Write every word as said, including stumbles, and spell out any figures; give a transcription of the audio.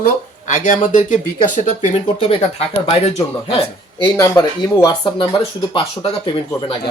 আগে আমাদেরকে বিকাশে পেমেন্ট করতে হবে, এটা ঢাকার বাইরের জন্য। হ্যাঁ, এই নাম্বারে, ইমো হোয়াটসঅ্যাপ নাম্বারে শুধু পাঁচশো টাকা পেমেন্ট করবেন আগে।